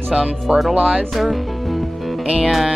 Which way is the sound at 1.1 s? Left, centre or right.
Centre.